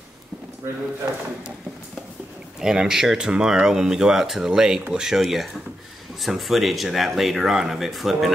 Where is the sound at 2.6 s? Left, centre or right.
Centre.